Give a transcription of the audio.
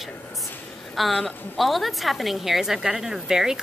All that's happening here is I've got it in a very